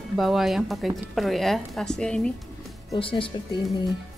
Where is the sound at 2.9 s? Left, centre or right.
Centre.